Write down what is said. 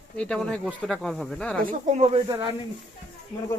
এটা মনে হয় গোস্তটা কম হবে না রানিং? কম হবে, এটা রানিং মনে করো।